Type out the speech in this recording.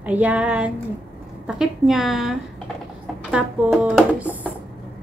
Ayan. Takip niya. Tapos,